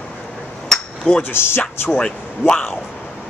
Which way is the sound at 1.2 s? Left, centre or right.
Left.